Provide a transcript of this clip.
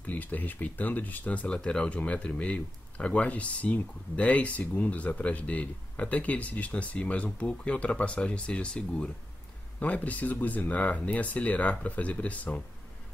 Ciclista respeitando a distância lateral de 1,5 metro, aguarde 5, 10 segundos atrás dele, até que ele se distancie mais um pouco e a ultrapassagem seja segura. Não é preciso buzinar nem acelerar para fazer pressão.